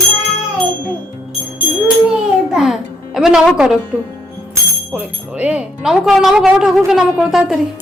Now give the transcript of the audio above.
হ্যাঁ, এবার নম করো একটু। পড়ে গেল রে। নম করো, নম করো, ঠাকুরকে নম করো তাড়াতাড়ি।